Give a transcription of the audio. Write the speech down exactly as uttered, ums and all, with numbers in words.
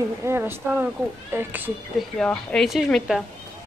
Edes täällä on joku exitti ja ei siis mitään.